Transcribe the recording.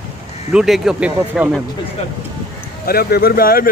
Do take your paper from him. अरे, paper में आया।